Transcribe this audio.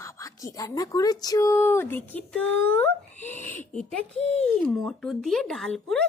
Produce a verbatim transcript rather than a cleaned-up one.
বাবা, কি রান্না করেছো দেখি তো। এটা কি মটর দিয়ে ডাল করে?